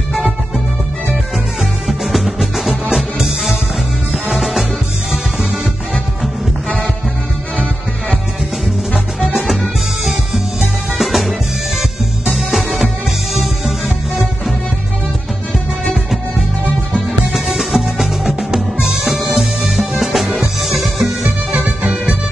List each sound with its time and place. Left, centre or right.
1.6 s music: centre
8.6 s music: centre
15.9 s music: centre